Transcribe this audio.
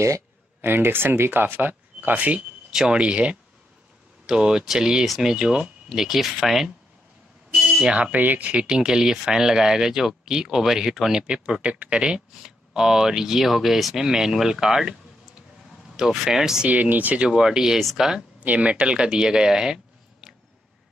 है। इंडक्शन भी काफ़ी चौड़ी है। तो चलिए इसमें जो देखिए फ़ैन, यहाँ पे एक हीटिंग के लिए फ़ैन लगाया गया जो कि ओवर हीट होने पे प्रोटेक्ट करे। और ये हो गया इसमें मैनुअल कार्ड। तो फ्रेंड्स ये नीचे जो बॉडी है इसका ये मेटल का दिया गया है।